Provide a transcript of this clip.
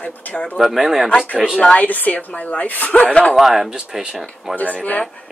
I'm terrible. But mainly I'm just patient. I couldn't lie to save my life. I don't lie. I'm just patient more than anything. Yeah.